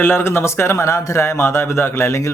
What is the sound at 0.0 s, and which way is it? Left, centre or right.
Speech, left.